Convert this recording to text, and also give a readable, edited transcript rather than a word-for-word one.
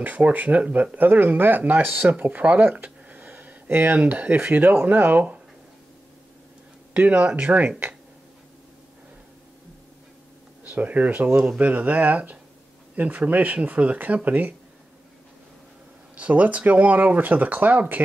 Unfortunate, but other than that, nice simple product. And if you don't know, do not drink. So here's a little bit of that information for the company. So let's go on over to the CloudCam.